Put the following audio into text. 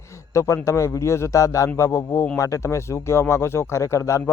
તો પણ તમે વિડીયો જોતા દાનભા બાપુ માટે તમે શું કહેવા માગો છો? ખરેખર દાનભા